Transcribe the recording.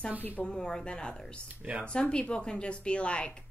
Some people more than others. Yeah. Some people can just be like,